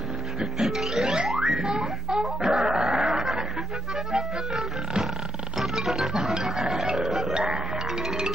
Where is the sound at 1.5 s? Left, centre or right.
Centre.